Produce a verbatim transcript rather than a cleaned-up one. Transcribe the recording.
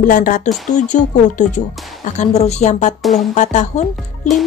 sembilan ratus tujuh puluh tujuh akan berusia empat puluh empat tahun.